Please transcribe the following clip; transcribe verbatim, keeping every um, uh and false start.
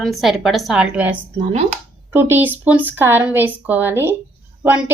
సరిపడా సాల్ట్ వేస్తున్నాను. Two tea spoons కారం వేసుకోవాలి. వన్.